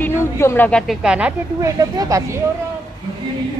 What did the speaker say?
Nujum lah katakan, ada duit lebih kasih orang.